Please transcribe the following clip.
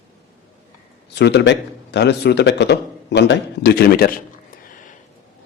স্রোতের বেগ, তাহলে স্রোতের বেগ কত? ঘন্টায় 2 কিলোমিটার।